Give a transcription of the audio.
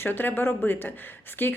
Що треба робити? Скільки